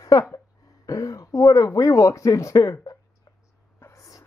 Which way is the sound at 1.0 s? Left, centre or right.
Left.